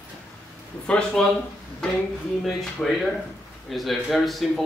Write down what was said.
The first one, Bing Image Creator, is a very simple